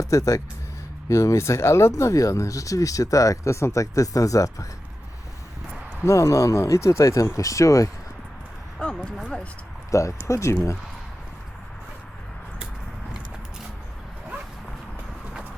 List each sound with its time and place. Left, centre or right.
0.0 s speech: left
6.1 s speech: left
9.0 s speech: centre
9.9 s speech: left